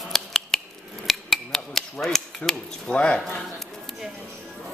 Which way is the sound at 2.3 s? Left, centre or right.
Centre.